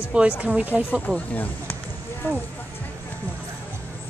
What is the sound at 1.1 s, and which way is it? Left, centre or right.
Speech, left.